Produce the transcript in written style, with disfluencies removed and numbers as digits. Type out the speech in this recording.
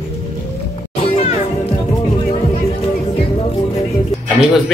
Amigos,